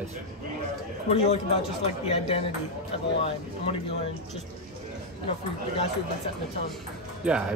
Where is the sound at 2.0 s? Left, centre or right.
Centre.